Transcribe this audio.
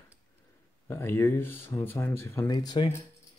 that I use sometimes if I need to.